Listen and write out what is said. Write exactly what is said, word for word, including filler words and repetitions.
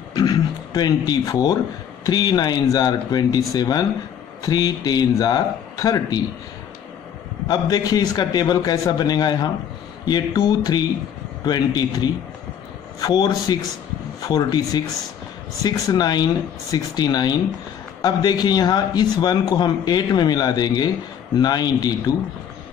twenty four, three nine are twenty seven, three ten are thirty. अब देखिए इसका table कैसा बनेगा। यहाँ ये two three twenty three, four six forty six, six nine sixty nine. अब देखिए यहाँ इस वन को हम एट में मिला देंगे, नाइन्टी टू।